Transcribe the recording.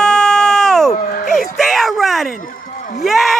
He's still running. Yeah.